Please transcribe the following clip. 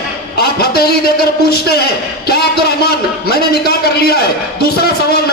आप हथेली देकर पूछते हैं, क्या अब्दुर्रहमान मैंने निकाह कर लिया है। दूसरा सवाल।